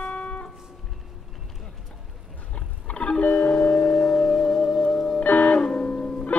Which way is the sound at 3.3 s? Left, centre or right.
Left.